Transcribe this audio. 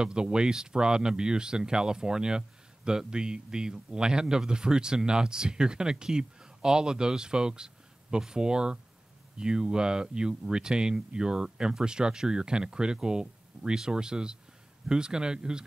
Of the waste, fraud, and abuse in California, the land of the fruits and nuts. You're going to keep all of those folks before you retain your infrastructure, your kind of critical resources. Who's gonna